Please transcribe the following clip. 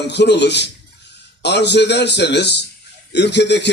Kuruluş, arzu ederseniz ülkedeki